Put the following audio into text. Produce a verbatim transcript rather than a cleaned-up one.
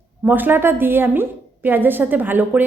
মশলাটা দিয়ে আমি পেঁয়াজের সাথে ভালো করে।